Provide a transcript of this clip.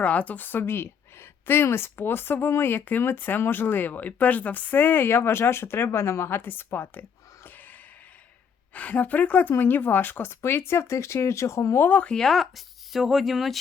Разу в собі. Тими способами, якими це можливо. І перш за все, я вважаю, що треба намагатись спати. Наприклад, мені важко спиться в тих чи інших умовах. Я сьогодні вночі.